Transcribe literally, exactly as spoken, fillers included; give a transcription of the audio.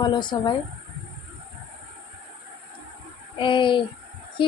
বলো সবাই। এই।